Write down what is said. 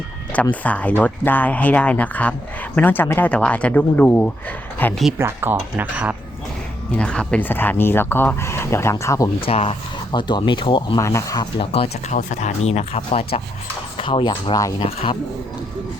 จำสายรถได้ให้ได้นะครับ ไม่ต้องจำไม่ได้แต่ว่าอาจจะต้องดูแผนที่ประกอบนะครับ นี่นะครับเป็นสถานีแล้วก็เดี๋ยวทางเข้าผมจะเอาตั๋วเมโทรออกมานะครับ แล้วก็จะเข้าสถานีนะครับ ว่าจะเข้าอย่างไรนะครับ